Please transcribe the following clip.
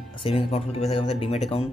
Saving account खोल के पैसा कमा सकते हैं, डीमैट अकाउंट।